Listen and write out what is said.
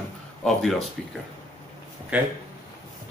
of the loudspeaker. Okay?